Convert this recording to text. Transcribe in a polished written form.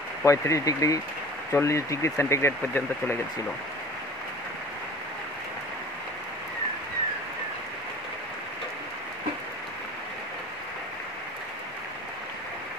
35 degree 40 degree centigrade পর্যন্ত চলে গেছিল।